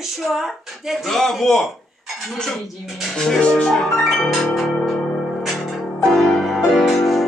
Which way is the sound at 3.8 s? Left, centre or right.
Centre.